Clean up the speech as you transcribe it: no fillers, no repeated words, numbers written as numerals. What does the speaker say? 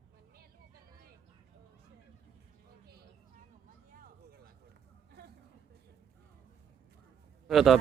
เหมือนแม่ลูกกันเลย โอเคพาหนุ่มมาเที่ยว เพื่อต่อ